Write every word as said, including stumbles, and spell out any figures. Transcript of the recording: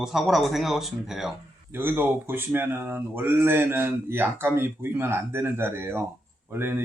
사고라고 생각하시면 돼요. 여기도 보시면은 원래는 이 안감이 보이면 안 되는 자리예요. 원래는.